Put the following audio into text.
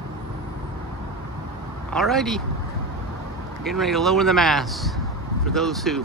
Alrighty, getting ready to lower the mast. For those who